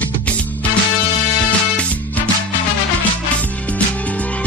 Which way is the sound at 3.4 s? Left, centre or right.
Left.